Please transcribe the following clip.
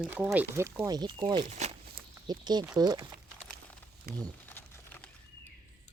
ก้อย เฮ็ดก้อย เฮ็ดก้อย เฮ็ดแกงเฟอ นี่